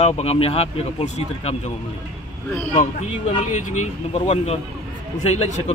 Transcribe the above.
Ba ngam ïahap ïa ka policy treikam jong u MLA. Ba phi u MLA jong ngi number 1 ka u shait leit sha.